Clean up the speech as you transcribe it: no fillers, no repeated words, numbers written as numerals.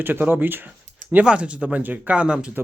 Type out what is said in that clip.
To robić. Nieważne, czy to będzie Can-Am, czy to